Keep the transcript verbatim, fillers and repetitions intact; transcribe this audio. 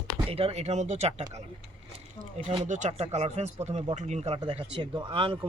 এটার এটার মধ্যেও চারটা কালার, এটার মধ্যেও চারটা কালার ফ্রেন্ডস। প্রথমে বটল গ্রিন কালারটা দেখাচ্ছি, একদম আনকমন।